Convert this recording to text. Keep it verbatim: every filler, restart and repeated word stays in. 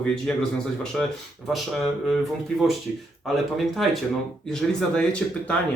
Jak rozwiązać wasze, wasze y, wątpliwości. Ale pamiętajcie, no, jeżeli zadajecie pytanie,